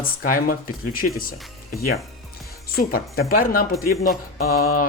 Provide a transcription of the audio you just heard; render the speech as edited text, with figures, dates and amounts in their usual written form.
Натискаємо "Підключитися". Є. Супер. Тепер нам потрібно.